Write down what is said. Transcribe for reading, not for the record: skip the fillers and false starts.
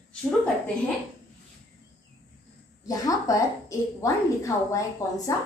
शुरू करते हैं। यहाँ पर एक वर्ण लिखा हुआ है, कौन सा?